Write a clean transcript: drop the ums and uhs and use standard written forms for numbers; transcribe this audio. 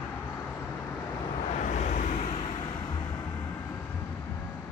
(no speech)